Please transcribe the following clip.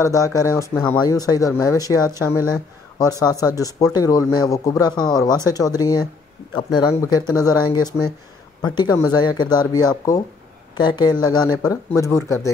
अदा कर रहे हैं उसमें हुमायूं सईद और महविश हयात शामिल हैं और साथ साथ जो सपोर्टिंग रोल में है वो कुबरा खां और वासे चौधरी हैं, अपने रंग बिखेरते नज़र आएंगे। इसमें भट्टी का मज़ाहिया किरदार भी आपको कह के लगाने पर मजबूर कर देगा।